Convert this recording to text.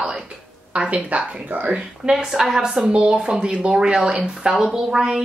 I think that can go. Next, I have some more from the L'Oreal Infallible range.